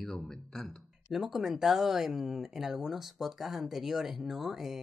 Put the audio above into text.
Ido aumentando. Lo hemos comentado en algunos podcasts anteriores, ¿no?